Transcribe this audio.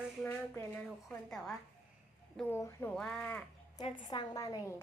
มากๆเลยนะทุกคนแต่ว่า ดูหนูว่าน่าจะสร้างบ้านในนี้